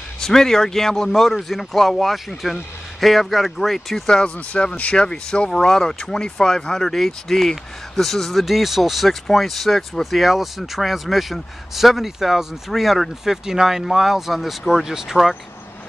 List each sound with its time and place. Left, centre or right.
0.2 s speech: centre
4.1 s speech: centre